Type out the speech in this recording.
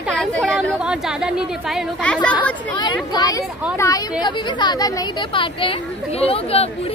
Time थोड़ा हम लोग और ज्यादा नहीं दे पाए लोग। ऐसा कुछ नहीं है। और टाइम कभी भी ज्यादा नहीं दे पाते ये लोग। बूढ़े।